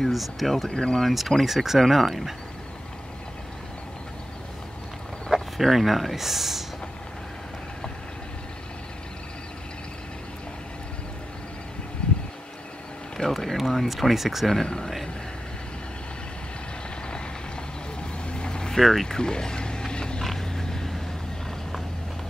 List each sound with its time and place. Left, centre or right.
0.1 s speech: centre
0.7 s speech: left
1.0 s speech: centre
1.8 s speech: centre
5.6 s speech: centre
12.0 s a sound: left
13.2 s speech: left
13.6 s speech: centre
18.3 s vehicle: left
18.7 s speech: centre
19.0 s speech: left
19.9 s creak: left
20.3 s vehicle: centre